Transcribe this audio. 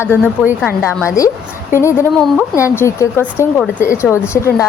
അതൊന്ന് പോയി കണ്ടാൽ മതി. പിന്നെ ഇതിനു മുമ്പും ഞാൻ GK question ചോദിച്ചിട്ടുണ്ടായിരുന്നു.